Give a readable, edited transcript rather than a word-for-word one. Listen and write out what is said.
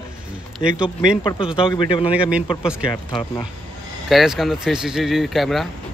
एक तो main purpose बताओ कि वीडियो बनाने का मेन पर्पस क्या था अपना? कैरेज के अंदर 360 कैमरा।